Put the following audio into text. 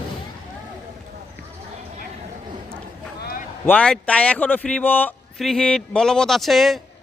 Wide, তাই এখনো free hit বলবৎ আছে।